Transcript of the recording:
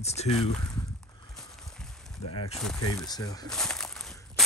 To the actual cave itself.